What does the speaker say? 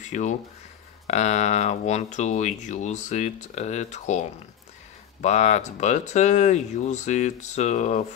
You want to use it at home, but better use it.